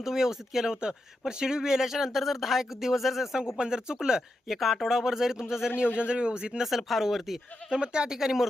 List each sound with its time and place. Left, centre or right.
0.0 s speech: centre
3.6 s a man's voice: centre
4.4 s speech: centre
6.0 s a man's voice: right
6.6 s speech: centre
7.7 s speech: right